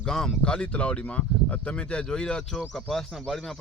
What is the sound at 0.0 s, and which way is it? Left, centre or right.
Speech, centre.